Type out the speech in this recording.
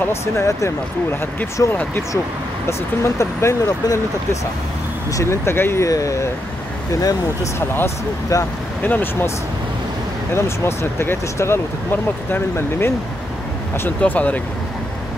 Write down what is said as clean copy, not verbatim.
خلاص هنا يا مقتول، هتجيب شغل هتجيب شغل، بس طول ما انت بتبين لربنا ان انت بتسعى، مش اللي انت جاي تنام وتصحى العصر وبتاع. هنا مش مصر، هنا مش مصر، انت جاي تشتغل وتتمرمط وتعمل ملمين عشان تقف على رجلك.